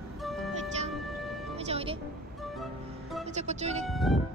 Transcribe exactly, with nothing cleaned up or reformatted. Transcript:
ふーちゃん、ふーちゃんおいで。ふーちゃんこっちおいで。